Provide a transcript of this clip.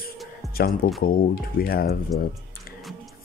Jumbo Gold. We have.